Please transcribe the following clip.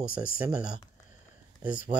So similar as well.